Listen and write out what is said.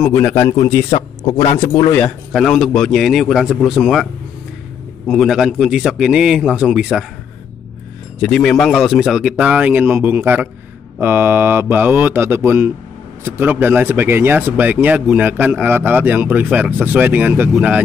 Menggunakan kunci sok ukuran 10 ya, karena untuk bautnya ini ukuran 10 semua. Menggunakan kunci sok ini langsung bisa. Jadi memang kalau semisal kita ingin membongkar baut ataupun sekrup dan lain sebagainya, sebaiknya gunakan alat-alat yang prefer sesuai dengan kegunaannya.